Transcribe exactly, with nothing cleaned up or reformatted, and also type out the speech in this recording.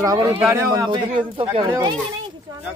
रावण की पत्नी मंदोदरी होती तब क्या करता ये?